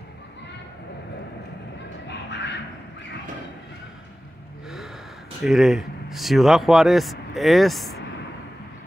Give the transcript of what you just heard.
Mire, Ciudad Juárez es.